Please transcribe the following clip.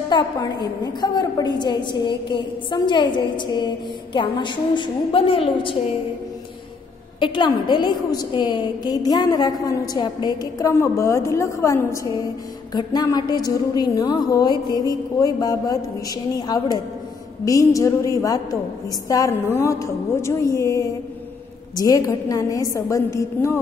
છતાં પણ એમને ખબર પડી જાય છે કે સમજાઈ જાય છે કે આમાં શું શું બનેલું છે. એટલા માટે લખ્યું છે કે ધ્યાન રાખવાનું છે આપણે કે ક્રમબદ્ધ લખવાનું છે. ઘટના માટે જરૂરી ન હોય તેવી કોઈ બાબત વિશેની આવડત, બિનજરૂરી વાતો, વિસ્તાર ન થવો જોઈએ. જે ઘટનાને સંબંધિત ન